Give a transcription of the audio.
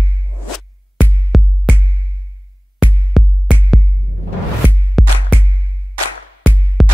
(no speech)